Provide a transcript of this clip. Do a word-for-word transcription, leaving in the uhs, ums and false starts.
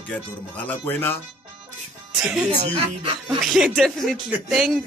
Forget gore Mogalakwena needs you. Okay, definitely. Thank.